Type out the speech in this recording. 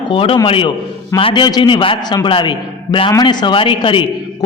ઘોડો મળ્યો. મહાદેવજીની વાત સંભળાવી. બ્રાહ્મણે સવારી કરી.